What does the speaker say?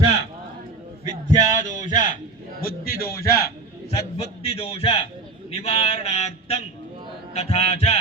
ವಿದ್ಯಾದೋಷ, ಬುದ್ಧಿದೋಷ, ಸದ್ಬುದ್ಧಿದೋಷ ನಿವಾರಣಾರ್ಥಂ ತಥಾ ಚ.